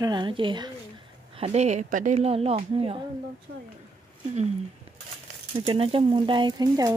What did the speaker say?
Rồi là nó chị hả để bà đây lo lo không nhở? Ừ. Cho nó cho muốn đây khán giả.